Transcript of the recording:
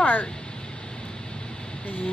Then